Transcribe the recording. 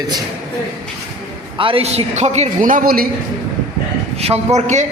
আর এই শিক্ষকের গুণাবলী সম্পর্কে।